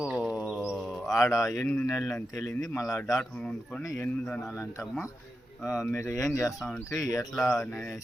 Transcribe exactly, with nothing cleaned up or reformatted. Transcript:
ఆడ ఎనిమిది నెలలు అని తేలింది. మళ్ళీ డాక్టర్లు వండుకొని ఎనిమిదో నెల అంటమ్మా, మీరు ఏం చేస్తామంటే ఎట్లా అని.